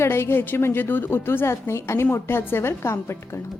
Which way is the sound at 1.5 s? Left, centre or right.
Left.